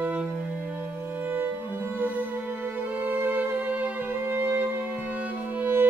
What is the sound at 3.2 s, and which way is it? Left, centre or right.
Music, right.